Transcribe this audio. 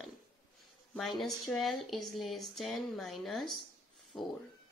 Minus 12 is less than minus 4.